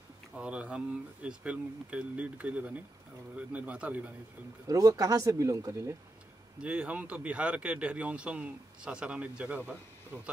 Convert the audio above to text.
और हम इस फिल्म के लीड कैले बनी और निर्माता भी बनी इस फिल्म के। रउआ कहाँ से बिलोंग करेले? जी, हम तो बिहार के डेहरी ऑनसोन सासाराम एक जगह बा, रोहतास।